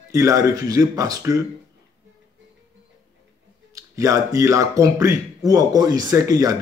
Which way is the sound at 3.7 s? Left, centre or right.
Centre.